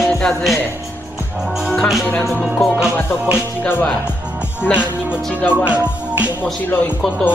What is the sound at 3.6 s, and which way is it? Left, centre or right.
Speech, left.